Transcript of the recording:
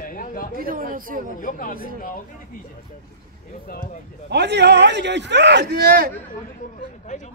Bir de oynatıyor bak. Yok abi dağıldı herif iyice. Herif dağıldı iyice. Hadi ya, hadi gençler. Hadi.